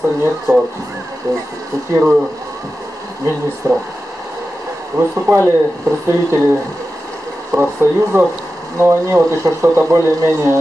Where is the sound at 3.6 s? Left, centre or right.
Right.